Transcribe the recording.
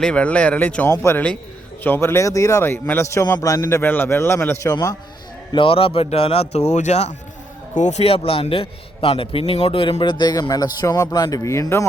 വെള്ള അരളി, ചോപ്പരളി, ചോപ്പരളിയൊക്കെ തീരാറായി. മെലസ്റ്റോമ പ്ലാന്റിന്റെ വെള്ള Melastoma, Laura പെറ്റാല, thuja, cuphea plant ഇതാണ്. പിന്നെ ഇങ്ങോട്ട് വരുമ്പോഴത്തേക്ക് മെലസ്റ്റോമ പ്ലാന്റ് വീണ്ടും.